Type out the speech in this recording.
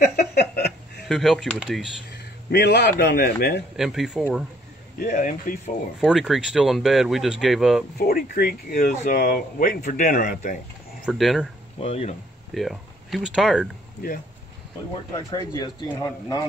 Who helped you with these? Me and Lot done that, man. MP4. Yeah, MP4. 40 Creek's still in bed. We just gave up. 40 Creek is waiting for dinner, I think. For dinner? Well, you know. Yeah. He was tired. Yeah. Well, he worked like crazy yesterday.